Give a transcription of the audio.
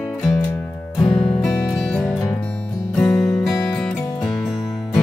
(no speech)